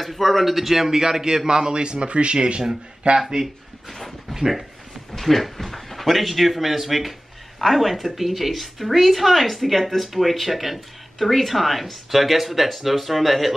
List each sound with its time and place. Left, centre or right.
0.0 s a man's voice: centre
1.5 s speech: right
3.2 s a man's voice: centre
5.1 s speech: centre